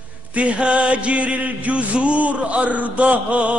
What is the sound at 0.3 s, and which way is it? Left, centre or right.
Music, right.